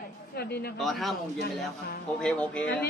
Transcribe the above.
สวัสดีนะคะ ตอน5 โมงเย็นไปแล้วครับโพเพโพเพ